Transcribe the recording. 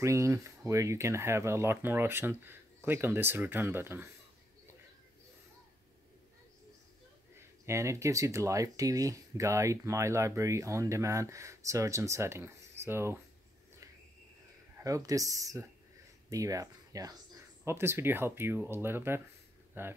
Screen where you can have a lot more options. Click on this return button and it gives you the live TV, guide, my library, on demand, search and setting. So I hope this leave app, yeah, hope this video helped you a little bit.